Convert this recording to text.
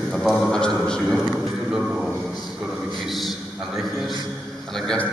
Να πάω μετά στο μουσείο, λόγω οικονομικής ανέχειας, αναγκάστηκα.